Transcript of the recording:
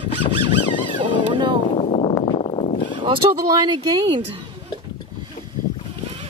Oh no. I lost all the line I gained.